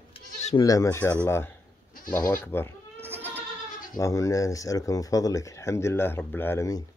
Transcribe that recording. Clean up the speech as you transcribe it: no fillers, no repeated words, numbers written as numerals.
بسم الله ما شاء الله، الله أكبر. اللهم إنا نسألك من فضلك، الحمد لله رب العالمين.